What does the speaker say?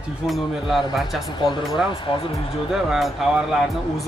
Telefon nomerlari barchasini qoldirib boramiz. Hozir videoda va tovarlarni o'zi.